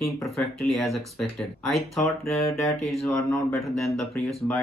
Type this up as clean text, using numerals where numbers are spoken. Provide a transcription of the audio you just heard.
Perfectly as expected. I thought that it was not better than the previous, but